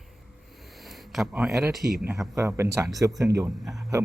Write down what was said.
ครับ Oil Additive นะครับก็เป็นสารเคลือบเครื่องยนต์นะเพิ่ม